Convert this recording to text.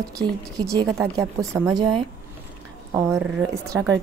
कीजिएगा ताकि आपको समझ आए। और इस तरह कर।